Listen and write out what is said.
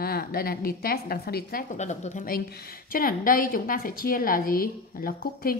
Đây là detest, đằng sau detest cũng là động từ thêm ing. Cho nên ở đây chúng ta sẽ chia là gì? Là cooking.